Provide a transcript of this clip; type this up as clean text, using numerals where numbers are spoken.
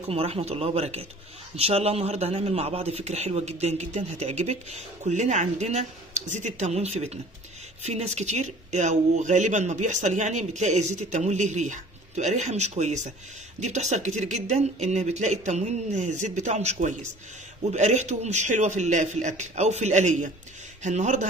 عليكم ورحمة الله وبركاته. إن شاء الله النهاردة هنعمل مع بعض فكرة حلوة جدا جدا هتعجبك. كلنا عندنا زيت التموين في بيتنا. في ناس كتير أو غالبا ما بيحصل يعني بتلاقي زيت التموين ليه ريحة، تبقى ريحة مش كويسة. دي بتحصل كتير جدا إن بتلاقي التموين الزيت بتاعه مش كويس ويبقى ريحته مش حلوة في الأكل أو في القلية. النهاردة.